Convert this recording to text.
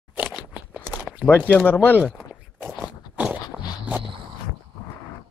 Бате нормально?